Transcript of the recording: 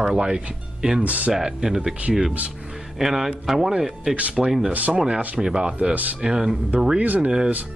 Are like inset into the cubes. And I want to explain this. Someone asked me about this, and the reason is